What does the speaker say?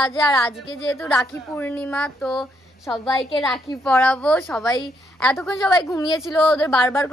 আর আজকে যেহেতু রাখি পূর্ণিমা, তো সবাইকে রাখি পরাবো। সবাই এতক্ষণ সবাই ঘুমিয়েছিল, ওদের বারবার।